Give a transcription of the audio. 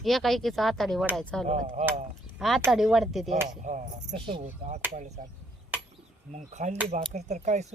एका एकीच आताडी वडाय चालू होते. आताडी वडते ती अशी. हा, तसं होतं आत पाडल्यासारखं. मग खाल्ली भाकर तर काय.